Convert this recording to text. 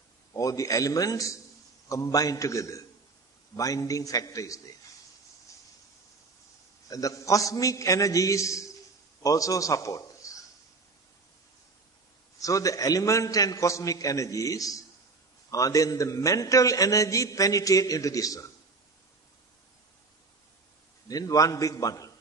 All the elements combined together. Binding factor is there. And the cosmic energies also support us. So the element and cosmic energies, then the mental energy penetrate into this one. Then one big bundle.